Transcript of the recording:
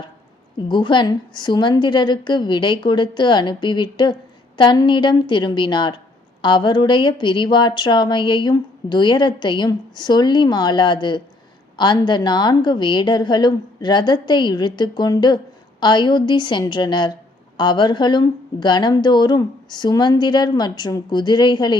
குகன் சுமந்திரருக்கு விடை கொடுத்து அனுப்பிவிட்டு தன்னிடம் திரும்பினார். அவருடைய பிரிவாற்றாமையையும் துயரத்தையும் சொல்லி மாளாது. அந்த 4 வேடர்களும் ரதத்தை இழுத்து கொண்டு அயோத்தி சென்றனர். அவர்களும் கணம்தோறும் சுமந்திரர் மற்றும் குதிரைகளை.